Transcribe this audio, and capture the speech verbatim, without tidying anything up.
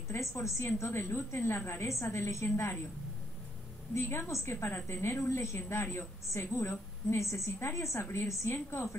tres por ciento de loot en la rareza del legendario. Digamos que para tener un legendario seguro, necesitarías abrir cien cofres.